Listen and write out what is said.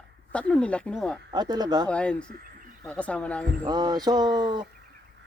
Tatlo nila kinuha. Ah, talaga? Oh, ayun, makasama namin doon. Ah, so,